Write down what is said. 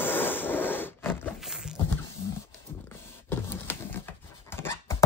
(no speech)